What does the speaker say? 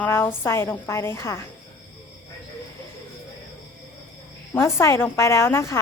เราใส่ลงไปเลยค่ะ เมื่อใส่ลงไปแล้วนะคะ